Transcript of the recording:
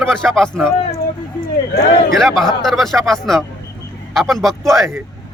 वर्षापासनं, गेल्या 72 वर्षापासनं आपण बघतो आहे.